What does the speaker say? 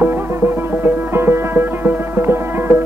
(no speech)